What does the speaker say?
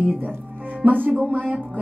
Mas chegou uma época.